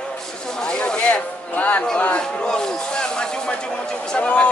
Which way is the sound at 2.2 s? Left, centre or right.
Centre.